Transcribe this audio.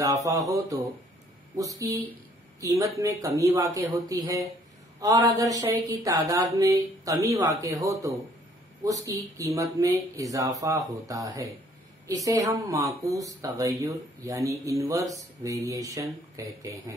इजाफा हो तो उसकी कीमत में कमी वाक़े होती है और अगर शय की तादाद में कमी वाक़े हो तो उसकी कीमत में इजाफा होता है। इसे हम माकूस तग़य्युर यानी इनवर्स वेरिएशन कहते हैं।